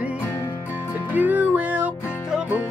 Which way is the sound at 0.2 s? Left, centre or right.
Left.